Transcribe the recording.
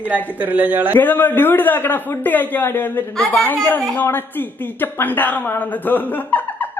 ആക്കി തരില്ല ഞങ്ങളെ. നമ്മൾ ഡ്യൂട്ടി ഇതാക്കണ ഫുഡ് കഴിക്കാൻ വേണ്ടി വന്നിട്ടുണ്ട്. ഭയങ്കര നുണച്ചി തീറ്റ പണ്ടാറമാണെന്ന് തോന്നുന്നു.